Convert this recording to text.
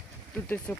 Тут ось.